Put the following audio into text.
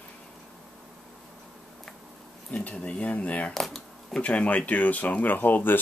Into the end there, which I might do. So I'm going to hold this.